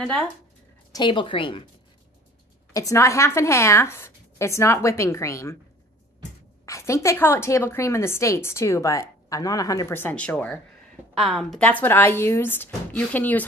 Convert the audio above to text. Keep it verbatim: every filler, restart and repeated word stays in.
Table cream. It's not half and half. It's not whipping cream. I think they call it table cream in the States too, but I'm not a hundred percent sure. Um, but that's what I used. You can use